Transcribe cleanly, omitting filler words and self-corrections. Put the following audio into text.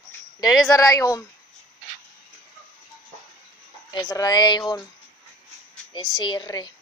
There is a ride home. There's a ride home. The.